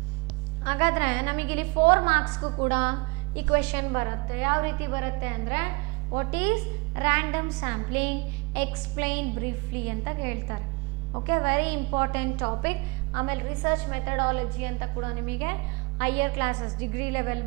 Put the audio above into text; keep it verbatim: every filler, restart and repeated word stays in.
ಹಾಗಾದರೆ ನಮಗಿಲ್ಲಿ ಫೋರ್ ಮಾರ್ಕ್ಸ್ಗೂ ಕೂಡ ಈ ಕ್ವೆಶನ್ ಬರುತ್ತೆ. ಯಾವ ರೀತಿ ಬರುತ್ತೆ ಅಂದರೆ, what is random sampling, explain briefly ಅಂತ ಹೇಳ್ತಾರೆ. Okay, very important topic. ಆಮೇಲೆ ರಿಸರ್ಚ್ ಮೆಥಡಾಲಜಿ ಅಂತ ಕೂಡ ನಿಮಗೆ higher classes degree level.